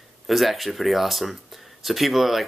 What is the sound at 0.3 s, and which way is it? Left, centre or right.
Speech, centre.